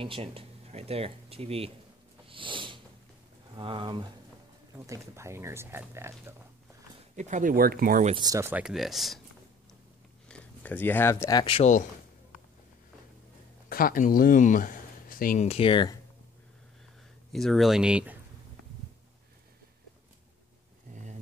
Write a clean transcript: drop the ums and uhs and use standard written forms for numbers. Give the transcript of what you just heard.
Ancient, right there, TV. I don't think the pioneers had that though. They probably worked more with stuff like this, because you have the actual cotton loom thing here. These are really neat. And